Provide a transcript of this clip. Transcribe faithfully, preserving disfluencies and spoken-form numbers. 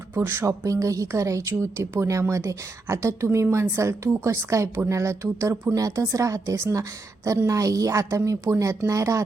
भरपूर शॉपिंगही करायची होती पुण्यामध्ये. आता तुम्ही म्हणसाल, तू कसं काय पुण्याला, तू तर पुण्यातच राहतेस ना? तर नाही, आता मी पुण्यात नाही राहत.